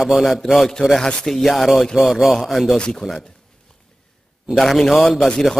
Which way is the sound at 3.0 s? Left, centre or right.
Centre.